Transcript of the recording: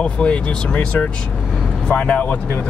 Hopefully do some research, find out what to do with the